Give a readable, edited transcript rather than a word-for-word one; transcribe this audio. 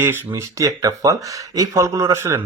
বেশ মিষ্টি একটা ফল। এই ফলগুলোর আসলে